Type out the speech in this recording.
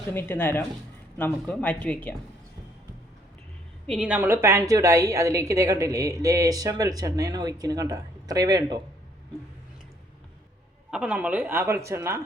10 minute നേരം നമുക്ക് മാറ്റി വയ്ക്കാം. ഇനി നമ്മൾ പാൻ ചൂടായി അതിലേക്ക് ഇതേ കണ്ടില്ലേ ലേശം വെളിച്ചെണ്ണയാണ് ഒഴിക്കുന്നത് കണ്ടോ, ഇത്രയേ വേണ്ടോ. അപ്പോൾ നമ്മൾ ആ വെളിച്ചെണ്ണ